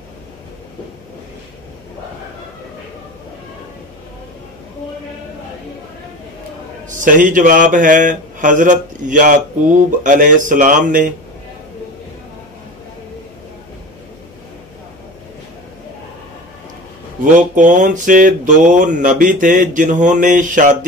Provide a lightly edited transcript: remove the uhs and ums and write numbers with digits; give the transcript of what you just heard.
सही जवाब है हज़रत याकूब अलैहिस्सलाम ने। वो कौन से दो नबी थे जिन्होंने शादी